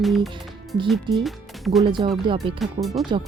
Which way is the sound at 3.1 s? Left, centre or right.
Right.